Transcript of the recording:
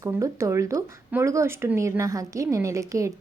ತೊಳೆದು ಮುಳುಗೋಷ್ಟು ನೀರನ್ನ ಹಾಕಿ ನೆನೆಲಿಕ್ಕೆ.